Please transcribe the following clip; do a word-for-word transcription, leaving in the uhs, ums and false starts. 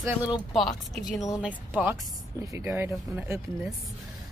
That little box gives you a little nice box. If you go right, I'm gonna open this.